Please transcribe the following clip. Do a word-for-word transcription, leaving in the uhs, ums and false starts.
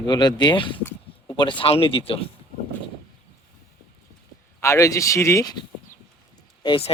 এগুলো দিয়ে উপরে ছাউনি দিত। আর ওই যে সিঁড়ি, এই।